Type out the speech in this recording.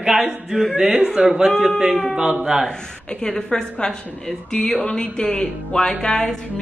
Guys do this, or what do you think about that? Okay, the first question is, do you only date white guys from